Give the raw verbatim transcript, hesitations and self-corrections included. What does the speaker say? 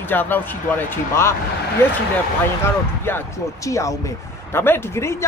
ကြတော့ရှိသွားတဲ့အချိန်မှာ P S G နဲ့ဘိုင်ယန်ကတော့ဒုတိယကျော်ကြည့်ရအောင်မယ်။ဒါမဲ့ဒီကနေ့ည